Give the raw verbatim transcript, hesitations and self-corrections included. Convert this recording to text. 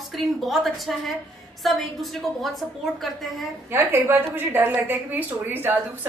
Screen बहुत अच्छा है, सब एक दूसरे को बहुत सपोर्ट करते हैं। यार कई बार तो मुझे डर लगता है कि मैं स्टोरीज डाल दूं।